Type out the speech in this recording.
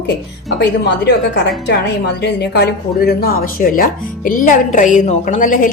Okay, അപ്പോൾ ഇത് മധുരമൊക്കെ കറക്റ്റാണ്. ഈ മധുരം ഇതിനേക്കാളും കൂടുതലൊന്നും ആവശ്യമില്ല. എല്ലാവരും ട്രൈ ചെയ്ത് നോക്കണം. നല്ല.